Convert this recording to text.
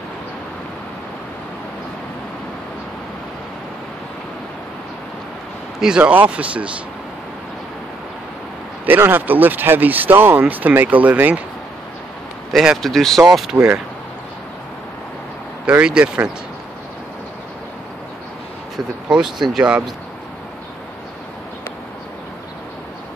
These are offices. They don't have to lift heavy stones to make a living. They have to do software. Very different to the posts and jobs.